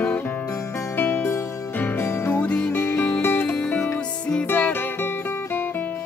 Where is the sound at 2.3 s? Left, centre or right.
Centre.